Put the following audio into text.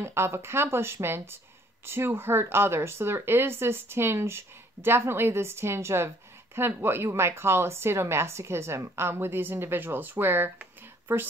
Of accomplishment to hurt others. So there is this tinge, definitely this tinge of kind of what you might call a sadomasochism with these individuals, where for